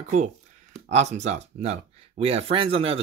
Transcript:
Cool. Awesome sauce. No. We have friends on the other